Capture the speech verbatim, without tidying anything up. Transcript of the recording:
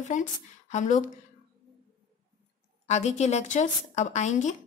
Friends, हम लोग आगे के लेक्चर्स अब आएंगे।